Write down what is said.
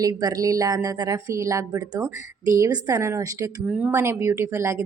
ಇಲ್ಲಿಗೆ ಬರಲಿಲ್ಲ ಅನ್ನೋ ಥರ ಫೀಲ್ ಆಗಿಬಿಡ್ತು. ದೇವಸ್ಥಾನನೂ ಅಷ್ಟೇ ತುಂಬಾ ಬ್ಯೂಟಿಫುಲ್ ಆಗಿದೆ.